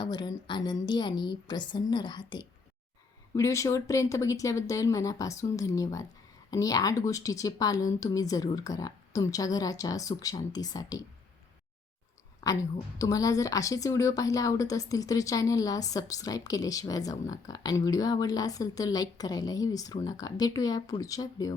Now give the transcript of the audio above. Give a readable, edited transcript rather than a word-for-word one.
वातावरण आनंदी आणि प्रसन्न राहते. व्हिडिओ शेवटपर्यंत बघितल्याबद्दल मनापासून धन्यवाद आणि 8 गोष्टीचे पालन तुम्ही जरूर करा तुमच्या घराच्या सुखशांतीसाठी. आणि हो, तुम्हाला जर असेच व्हिडिओ पाहायला आवडत असतील तर चॅनलला सबस्क्राईब केल्याशिवाय जाऊ नका आणि व्हिडिओ आवडला असेल तर लाईक करायलाही विसरू नका. भेटूया पुढच्या व्हिडिओ.